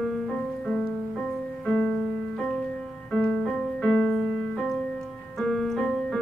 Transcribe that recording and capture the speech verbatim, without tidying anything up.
(no speech)